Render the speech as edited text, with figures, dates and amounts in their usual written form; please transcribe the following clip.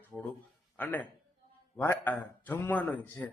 થોડું અને જમવાનું છે.